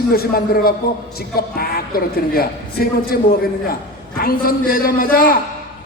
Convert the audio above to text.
신도시 만들어갖고 집값 막 떨어뜨리는 거야. 세 번째 뭐 하겠느냐? 당선되자마자.